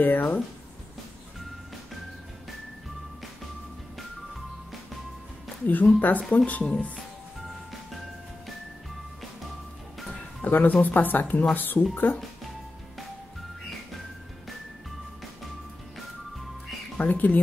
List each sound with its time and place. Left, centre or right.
0.0 s speech: left
5.7 s speech: left
10.4 s speech: left
17.0 s speech: left